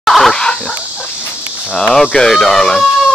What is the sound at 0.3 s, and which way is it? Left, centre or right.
Dog, centre.